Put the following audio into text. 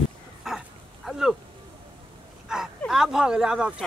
लो आब भऽ गेलै, आब।